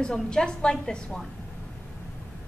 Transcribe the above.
Just like this one.